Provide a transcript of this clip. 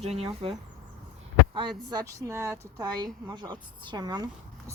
Dżeniowy. A więc zacznę tutaj może od strzemion.